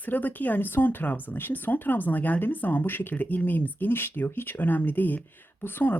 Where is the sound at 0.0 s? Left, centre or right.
Left.